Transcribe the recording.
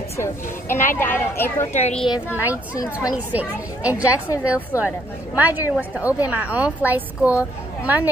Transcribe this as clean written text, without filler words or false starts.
And I died on April 30th, 1926, in Jacksonville, Florida. My dream was to open my own flight school. My